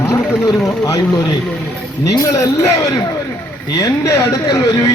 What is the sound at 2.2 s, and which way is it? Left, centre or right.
A man's voice, left.